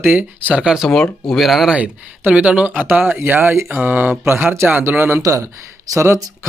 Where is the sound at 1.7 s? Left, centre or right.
Right.